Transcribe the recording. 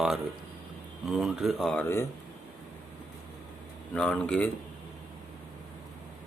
6 3 6 4.